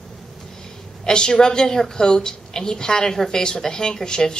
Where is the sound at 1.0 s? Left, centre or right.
Left.